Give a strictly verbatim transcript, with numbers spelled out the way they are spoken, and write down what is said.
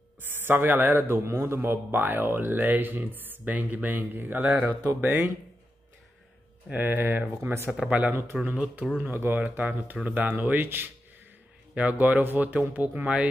Salve, galera do mundo Mobile Legends Bang Bang. Galera, eu tô bem. É, vou começar a trabalhar no turno noturno agora, tá? No turno da noite. E agora eu vou ter um pouco mais.